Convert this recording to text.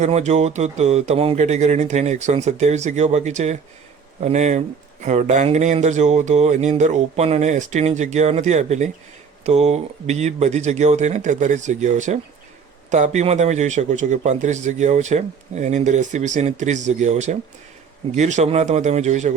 જુઓ તો તમામ કેટેગરીની થઈને 127 જગ્યાઓ બાકી છે. અને ડાંગની અંદર જુઓ તો એની અંદર ઓપન અને એસટીની જગ્યા નથી આપેલી, તો બીજી બધી જગ્યાઓ થઈને 43 જગ્યાઓ છે. તાપીમાં તમે જોઈ શકો છો કે 35 જગ્યાઓ છે, એની અંદર એસસીબીસીની 30 જગ્યાઓ છે. ગીર સોમનાથમાં તમે જોઈ શકો.